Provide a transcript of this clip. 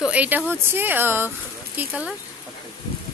তো এটা হচ্ছে কি কালার?